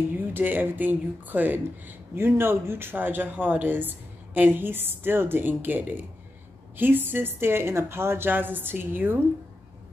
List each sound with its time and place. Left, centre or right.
0.3 s speech: right